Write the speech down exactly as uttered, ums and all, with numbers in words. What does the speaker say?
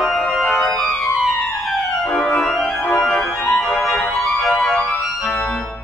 (no speech)